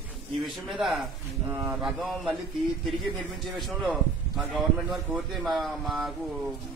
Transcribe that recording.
ఈ విషయం మీద రథం మళ్ళీ తిరిగి నిర్మించే విషయంలో మా గవర్నమెంట్ వారు కోరితే మాకు.